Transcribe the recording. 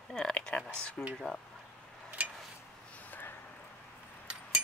Yeah, I kind of screwed it up.